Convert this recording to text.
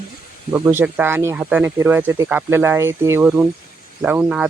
बघू शकता. आणि हाताने फिरवायचं ते कापलेलं आहे, ते वरून लावून आत.